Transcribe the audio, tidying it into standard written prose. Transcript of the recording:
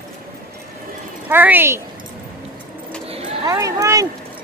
Hurry! Hurry, run!